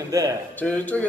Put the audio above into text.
저쪽에.